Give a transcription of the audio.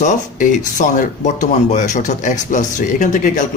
Of এই সনের বর্তমান বয়স, অর্থাৎ x plus 3। এখান থেকে।